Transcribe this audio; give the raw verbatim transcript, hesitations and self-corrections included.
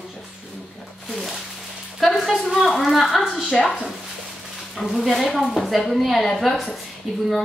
J'ai reçu, donc, euh, comme très souvent, on a un t-shirt. Donc vous verrez quand vous vous abonnez à la box, ils vous demandent.